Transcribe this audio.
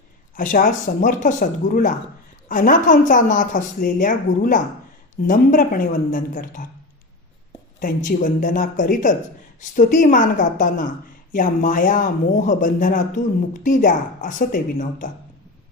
अशा समर्थ सद्गुरूला, अनाथांचा नाथ असलेल्या गुरुला नम्रपणे वंदन करतात. त्यांची वंदना करीतच स्तुतिमान गाताना या माया मोह बंधनातून मुक्ती द्या असं ते विनवतात.